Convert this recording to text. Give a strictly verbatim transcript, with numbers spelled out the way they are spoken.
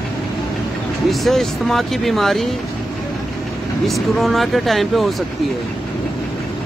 इससे अस्थमा की बीमारी इस कोरोना के टाइम पे हो सकती है।